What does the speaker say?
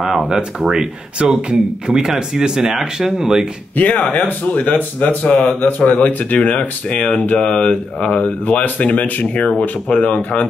Wow, that's great. So can we kind of see this in action? Like, Yeah, absolutely. That's what I'd like to do next. And the last thing to mention here, which will put it on context.